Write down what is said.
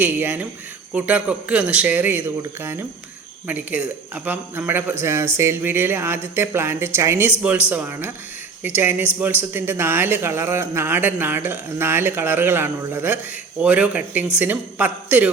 ചെയ്യാനും കൂട്ടുകാർക്കൊക്കെ ഒന്ന് ഷെയർ ചെയ്ത് കൊടുക്കാനും മടിക്കരുത്. അപ്പം നമ്മുടെ സെയിൽ വീഡിയോയിലെ ആദ്യത്തെ പ്ലാന്റ് ചൈനീസ് ബോൾസമാണ്. ഈ ചൈനീസ് ബോൾസത്തിന്റെ 4 കളറ്, നാടൻ 4 കളറുകളാണുള്ളത്. ഓരോ കട്ടിങ്സിനും 10 രൂപ.